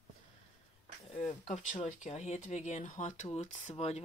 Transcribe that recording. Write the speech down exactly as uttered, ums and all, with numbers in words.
Kapcsolódj ki a hétvégén, ha tudsz, vagy.